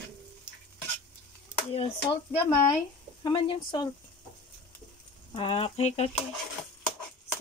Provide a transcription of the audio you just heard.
Yung salt gamay. Haman yung salt. Okay.